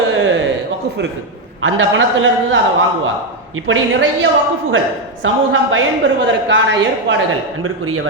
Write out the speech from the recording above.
வக்குஃப் இருக்கு, அந்த பணத்திலிருந்து தான் அதை வாங்குவாங்க. இப்படி நிறைய வக்குஃபுகள் சமூகம் பயன்பெறுவதற்கான ஏற்பாடுகள். அன்பிற்குரியவர்.